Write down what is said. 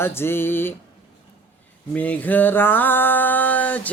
मेघराजा.